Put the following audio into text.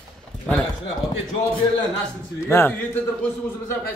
Mana. Shunaqa, aka, javob beriladi naslchilik. Ha. Yetiltirib qo'ysa o'zimiz ham.